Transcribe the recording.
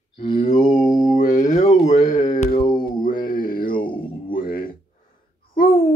Joe, joe, joe, joe.